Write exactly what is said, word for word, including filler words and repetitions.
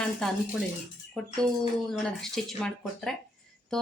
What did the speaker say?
ಅಂತ ಅಂದ್ಕೊಂಡಿದ್ದೀನಿ. ಕೊಟ್ಟು ನೋಡೋಣ, ಸ್ಟಿಚ್ ಮಾಡಿಕೊಟ್ರೆ.